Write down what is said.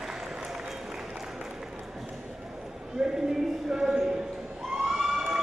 Brittany Skirby.